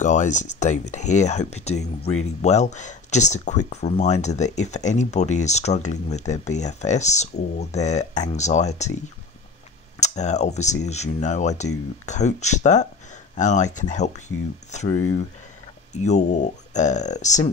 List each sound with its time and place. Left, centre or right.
0.0 s speech: left
9.9 s speech: left
15.9 s speech: left